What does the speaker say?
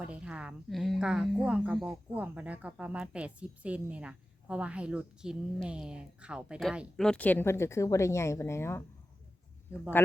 ได้ถาม ก็กว้างก็บ่กว้างปานใด ก็ประมาณ 80 เซนนี่นะ เพราะว่าให้รถเข็นแม่เข้าไปได้ รถเข็นเพิ่นก็คือบ่ได้ใหญ่ปานใดเนาะ คือบ่